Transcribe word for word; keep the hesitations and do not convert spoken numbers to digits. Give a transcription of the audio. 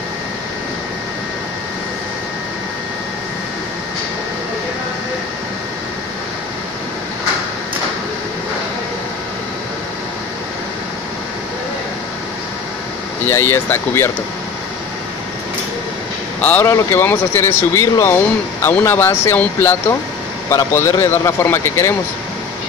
Y ahí está cubierto. Ahora lo que vamos a hacer es subirlo a, un, a una base, a un plato, para poderle dar la forma que queremos.